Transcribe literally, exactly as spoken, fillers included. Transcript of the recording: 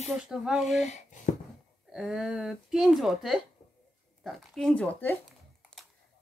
Kosztowały pięć złotych. Tak, pięć złotych.